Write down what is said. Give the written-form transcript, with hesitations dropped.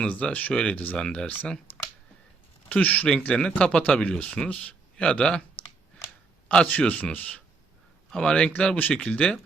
Da şöyleydi zannedersem. Tuş renklerini kapatabiliyorsunuz ya da açıyorsunuz. Ama renkler bu şekilde.